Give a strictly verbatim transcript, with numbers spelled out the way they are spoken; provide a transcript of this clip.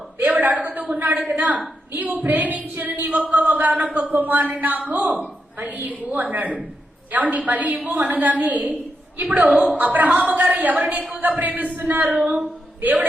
దేవుడు అడుగుతూ ఉన్నాడు కదా, నీవు ప్రేమించిన నీ ఒక్క ఒకానొక్క కుమారుని నాకు బలి ఇవ్వు అన్నాడు. ఏమండి, బలి ఇవ్వు అనగానే ఇప్పుడు అబ్రహాము గారు ఎవరిని ఎక్కువగా ప్రేమిస్తున్నారు? దేవుడు.